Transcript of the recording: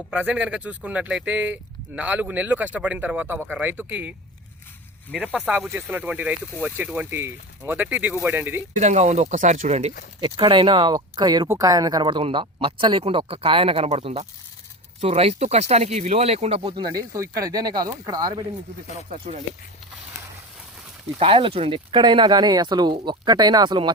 Present కనుక చూసుకున్నట్లయితే 4 నెలలు కష్టపడిన తర్వాత ఒక రైతుకి, మిరప సాగు చేస్తున్నటువంటి రైతుకు వచ్చేటువంటి మొదటి దిగుబడి అండి ఇది. ఈ విధంగా ఉందో ఒక్కసారి చూడండి. ఎక్కడైనా ఒక్క ఎరుపు కాయన కనబడుతుందా? మచ్చ లేకుండా ఒక్క కాయన కనబడుతుందా? సో రైతు కష్టానికి విలువ లేకుండా పోతుందండి. సో ఇక్కడ ఇదేనే కాదు, ఇక్కడ ఆరబెట్టి నేను చూపిస్తాను, ఒకసారి చూడండి. ఈ కాయల్లో చూడండి, ఎక్కడైనా కానీ అసలు ఒక్కటైనా అసలు.